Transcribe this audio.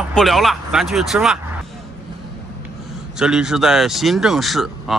不聊了，咱去吃饭。这里是在新郑市啊。